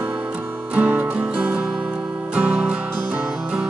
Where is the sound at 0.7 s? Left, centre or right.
Right.